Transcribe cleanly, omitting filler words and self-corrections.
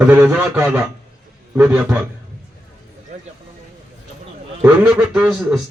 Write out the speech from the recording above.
అది నిజమా కాదా మీరు చెప్పాలి. ఎందుకు?